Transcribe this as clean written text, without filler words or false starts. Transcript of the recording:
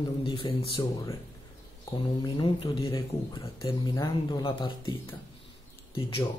Un difensore con un minuto di recupero, terminando la partita di gioco.